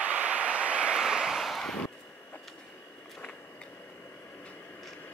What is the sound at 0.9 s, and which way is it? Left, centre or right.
Vehicle, centre.